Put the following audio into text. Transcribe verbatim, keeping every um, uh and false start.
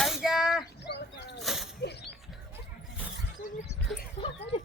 આવી જા.